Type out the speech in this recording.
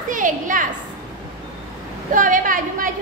છે, ગ્લાસ. તો હવે બાજુમાં.